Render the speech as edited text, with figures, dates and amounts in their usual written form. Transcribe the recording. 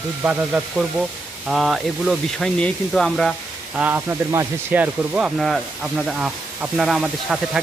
দুধ বাজারজাত করব, এগুলো বিষয় নিয়ে কিন্তু আমরা আপনাদের মাঝে শেয়ার করব। আপনারা আমাদের সাথে থাকবেন।